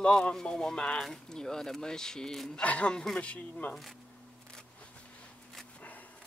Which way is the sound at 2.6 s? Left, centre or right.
Left.